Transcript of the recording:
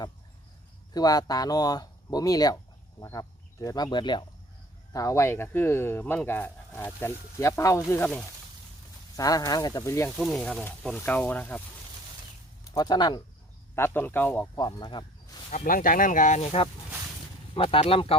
คือว่าตานอบ่มีแล้วนะครับ เกิดมาเบิดแล้ว ถ้าเอาไว้ก็คือมันก็อาจจะเสียเป้าซื้อครับนี่ สารอาหารก็จะไปเลี้ยงซุ้มนี่ครับนี่ต้นเก่านะครับ เพราะฉะนั้น ตัดต้นเก่าออกพร้อมนะครับ ครับหลังจากนั้นก็นี่ครับ มาตัดลำเก่า